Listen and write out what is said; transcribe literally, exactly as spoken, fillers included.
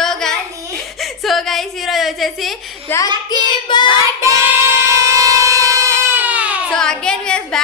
So guys, ఈరోజు వచ్చేసి lucky birthday. So again we are.